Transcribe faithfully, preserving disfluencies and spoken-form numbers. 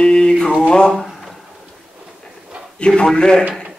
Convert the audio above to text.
그거와 이게 본래.